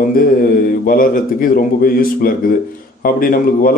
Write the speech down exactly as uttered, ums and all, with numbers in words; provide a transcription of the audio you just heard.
வந்து வளர்கிறதுக்கு இது ரொம்பவே யூஸ்ஃபுல்லாக இருக்குது. அப்படி நம்மளுக்கு வள.